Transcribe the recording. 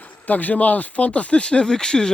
Także ma fantastyczne wykrzyże.